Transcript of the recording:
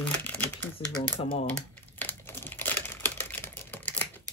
The pieces gonna come off.